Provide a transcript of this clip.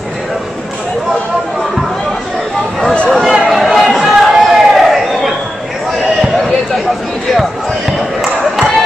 Calienta Paciencia.